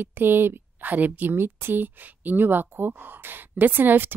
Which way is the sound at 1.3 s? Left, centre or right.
Right.